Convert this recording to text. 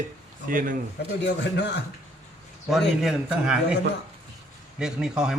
41 ก็ตัวเดียวกันเนาะ เพราะนี่เรียกกันตั้งหากนี่ เดียวกันเนาะ เลขนี่เขาให้